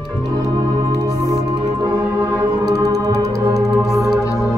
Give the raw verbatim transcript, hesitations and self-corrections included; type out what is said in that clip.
(no speech)